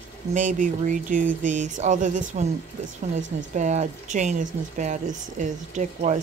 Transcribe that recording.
Maybe redo these, although this one isn't as bad. Jane isn't as bad as Dick was.